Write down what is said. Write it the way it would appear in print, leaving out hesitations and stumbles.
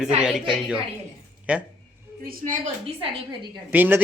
Ready કરી જો. હે? કૃષ્ણએ બધી સાડી ફેરી કાઢી. પિન નથી.